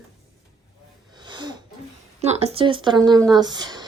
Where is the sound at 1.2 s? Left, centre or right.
Centre.